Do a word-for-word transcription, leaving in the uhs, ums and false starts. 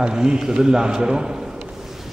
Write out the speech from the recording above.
All'inizio dell'albero.